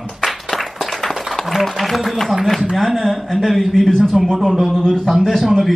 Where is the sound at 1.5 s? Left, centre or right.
Centre.